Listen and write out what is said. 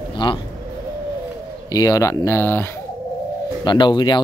Đó. Thì đoạn đầu video.